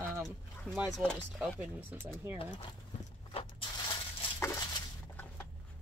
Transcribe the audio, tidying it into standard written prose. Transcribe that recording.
Might as well just open since I'm here.